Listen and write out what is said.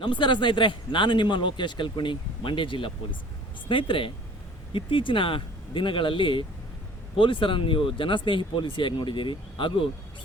ನಮಸ್ಕಾರ ಸ್ನೇಹಿತರೆ, ನಾನು ನಿಮ್ಮ ಲೋಕೇಶ್ ಕಲ್ಕುಣಿ, ಮಂಡ್ಯ ಜಿಲ್ಲಾ ಪೊಲೀಸ್. ಸ್ನೇಹಿತರೆ, ಇತ್ತೀಚಿನ ದಿನಗಳಲ್ಲಿ ಪೊಲೀಸರನ್ನು ನೀವು ಜನಸ್ನೇಹಿ ಪೊಲೀಸಿಯಾಗಿ ನೋಡಿದ್ದೀರಿ ಹಾಗೂ.